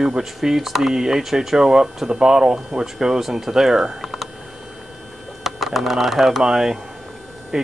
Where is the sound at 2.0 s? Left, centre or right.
Right; by 3.8 s centre.